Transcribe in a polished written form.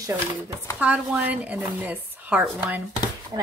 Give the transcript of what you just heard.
Show you this plaid one and then this heart one. And